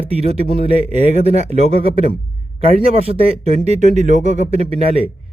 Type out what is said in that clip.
2023 ഏകദിന ലോകകപ്പിനും കഴിഞ്ഞ വർഷത്തെ 2020 ലോകകപ്പിനും പിന്നാലെ.